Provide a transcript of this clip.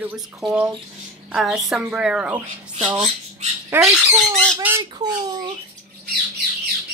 It was called Sombrero. So very cool, very cool.